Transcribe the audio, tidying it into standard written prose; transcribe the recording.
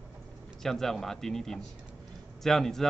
像这样，我把它钉一钉，这样你知道。